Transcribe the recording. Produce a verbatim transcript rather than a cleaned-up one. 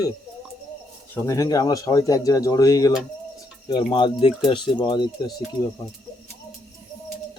সঙ্গে সঙ্গে আমরা সবাই তো এক জায়গায় জড়ো হয়ে গেলাম। এবার মা দেখতে আসছে, বাবা দেখতে আসছে, কী ব্যাপার।